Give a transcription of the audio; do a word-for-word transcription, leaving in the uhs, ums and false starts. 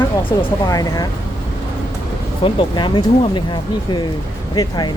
ออกสะดวกสบายนะฮะ ฝนตกน้ำไม่ท่วมนะครับ นี่คือประเทศไทย